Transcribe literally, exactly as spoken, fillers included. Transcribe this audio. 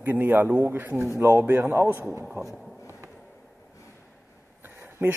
Genealogischen Lorbeeren ausruhen konnten. Mir